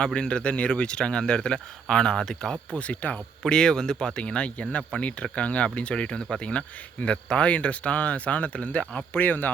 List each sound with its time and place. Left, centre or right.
0.0 s speech: centre
2.7 s speech: left
3.4 s speech: centre
9.1 s speech: left